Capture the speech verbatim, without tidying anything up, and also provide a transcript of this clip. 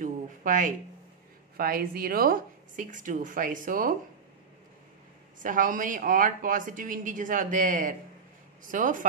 Two five. Five zero six two five. So, so how many odd positive integers are there? So